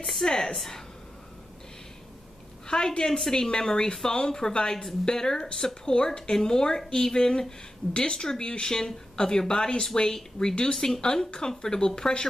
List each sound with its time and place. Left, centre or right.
0.2 s a woman's voice: centre
2.7 s a woman's voice: left
3.2 s speech: centre